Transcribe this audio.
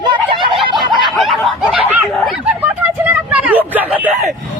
কোথায় ছিলেন আপনারা? রূপ দেখাতে।